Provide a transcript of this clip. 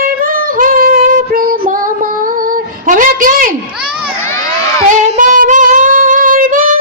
বাহু প্রেম আমার। হবে এক লাইন? প্রেম আমার।